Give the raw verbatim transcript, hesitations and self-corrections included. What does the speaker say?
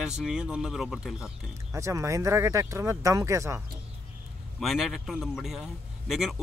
नहीं है, दोनों बराबर तेल खाते हैं। अच्छा, महिंद्रा के ट्रैक्टर में दम कैसा? महिंद्रा ट्रैक्टर में दम बढ़िया है, लेकिन।